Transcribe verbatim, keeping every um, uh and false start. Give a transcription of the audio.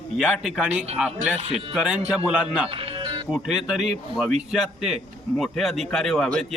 या ठिकाणी आपल्या शेतकऱ्यांच्या मुलांना कुठेतरी भविष्यात ते मोठे अधिकारी व्हावेत.